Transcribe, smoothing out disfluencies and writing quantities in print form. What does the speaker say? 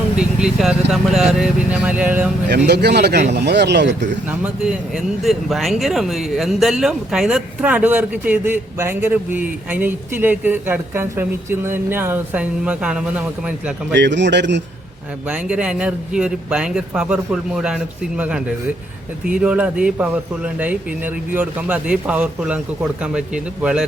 ഉണ്ട്. ഇംഗ്ലീഷുകാർ, തമിഴുകാർ, പിന്നെ മലയാളം. എന്തൊക്കെ നടക്കാണല്ലോ നമ്മ വേറെ ലോകത്ത്. നമുക്ക് എന്ത് ഭയങ്കര എന്തെല്ലാം കഴിയുന്നത്ര ഹാർഡ് വർക്ക് ചെയ്ത് ഭയങ്കര അതിനെ ഇറ്റിലേക്ക് കടക്കാൻ ശ്രമിച്ചെന്ന് തന്നെ ആ സിനിമ കാണുമ്പോൾ നമുക്ക് മനസ്സിലാക്കാൻ പറ്റും. ഏത് മൂടായിരുന്നു? ഭയങ്കര എനർജി, ഒരു ഭയങ്കര പവർഫുൾ മൂഡാണ് സിനിമ കണ്ടത്. തീരോളം അതേ പവർഫുൾ ഉണ്ടായി. പിന്നെ റിവ്യൂ കൊടുക്കുമ്പോൾ അതേ പവർഫുൾ നമുക്ക് കൊടുക്കാൻ പറ്റിയത് വളരെ.